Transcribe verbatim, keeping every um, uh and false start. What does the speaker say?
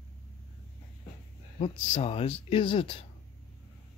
What size is it?